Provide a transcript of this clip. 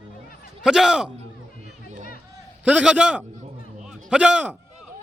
가자! 대석 가자! 가자!